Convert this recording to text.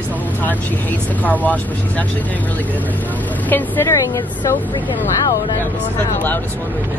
The whole time. She hates the car wash, but she's actually doing really good right now. But considering it's so freaking loud, I don't know Yeah, this is like the loudest one we've been.